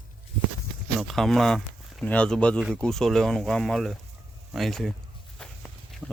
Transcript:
અને ખામણા ની આજુબાજુથી કૂસો લેવાનું કામ હાલે અહીંથી.